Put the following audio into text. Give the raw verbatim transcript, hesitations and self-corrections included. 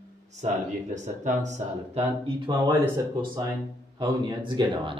سالب یەک لەسەر tan، سالب tan، ئی توان y لەسەر cosine هەو نییە جگە لەوانە.